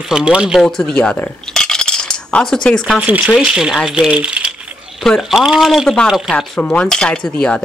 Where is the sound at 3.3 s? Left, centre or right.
Centre.